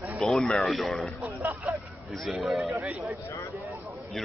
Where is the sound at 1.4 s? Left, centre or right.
Right.